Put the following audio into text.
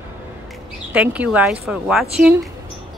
Thank you guys for watching.